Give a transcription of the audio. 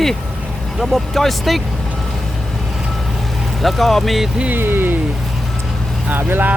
ระบบจอยสติ๊ก แล้วก็มีที่ เวลา